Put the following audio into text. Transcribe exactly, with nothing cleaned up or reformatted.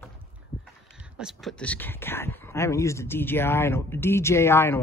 Let's put this, God, I haven't used the D J I in a, D J I in a